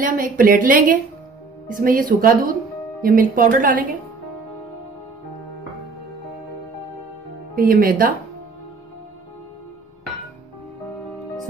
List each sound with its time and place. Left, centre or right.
0.0 s speech: centre
7.5 s speech: centre